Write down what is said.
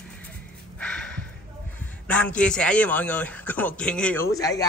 Đang chia sẻ với mọi người có một chuyện hy hữu xảy ra.